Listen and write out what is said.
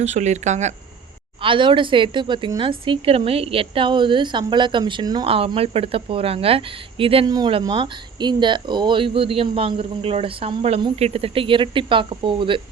சொல்லியிருக்காங்க. அதோடு சேர்த்து பார்த்திங்கன்னா சீக்கிரமே 8வது சம்பள கமிஷனும் அமல்படுத்த போகிறாங்க. இதன் மூலமாக இந்த ஓய்வூதியம் வாங்குறவங்களோட சம்பளமும் கிட்டத்தட்ட இரட்டிப்பாக்க போகுது.